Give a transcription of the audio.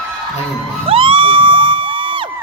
다행입니다.